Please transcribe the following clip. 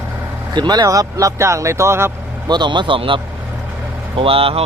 ขึ้นมาแล้วครับ รับจ้างในต่อครับบ่ต้องมาซ่อมครับ เพราะว่าเฮา